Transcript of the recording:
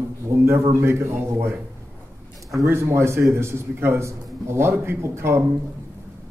Will never make it all the way. And the reason why I say this is because a lot of people come.